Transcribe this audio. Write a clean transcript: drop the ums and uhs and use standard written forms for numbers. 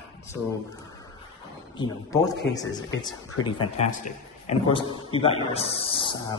So, you know, both cases, it's pretty fantastic. And of course, you got your